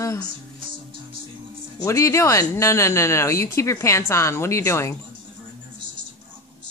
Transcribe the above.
What are you doing? No, no, no, no. You keep your pants on. What are you doing?